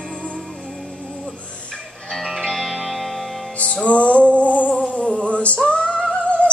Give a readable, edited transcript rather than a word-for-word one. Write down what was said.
So, so.